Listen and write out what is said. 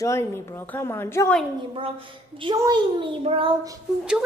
Join me, bro. Come on, join me, bro. Join me, bro. Join.